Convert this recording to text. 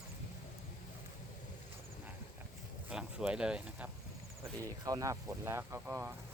นะครับกำลังสวยเลยนะครับพอดีเข้าหน้าฝนแล้วเขาก็